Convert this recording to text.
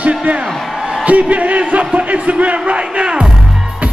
Shit down. Keep your hands up for Instagram right now.